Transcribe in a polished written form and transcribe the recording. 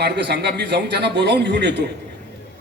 मार्ग सांगा, मी जाऊन त्यांना बोलावून घेऊन येतो.